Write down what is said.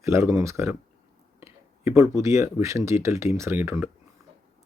എല്ലാവർക്കും നമസ്കാരം. ഇപ്പോൾ പുതിയ വിഷൻ ചീറ്റൽ ടീംസ് ഇറങ്ങിയിട്ടുണ്ട്.